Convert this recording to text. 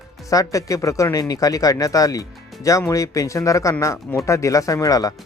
60% प्रकरणे निकाली काढण्यात आली, ज्यामुळे पेन्शनधारकांना मोठा दिलासा मिळाला.